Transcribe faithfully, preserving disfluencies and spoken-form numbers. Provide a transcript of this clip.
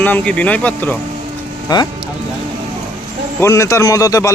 নাম কি বিনয় পাত্র? হ্যাঁ, কোন নেতার মদতে?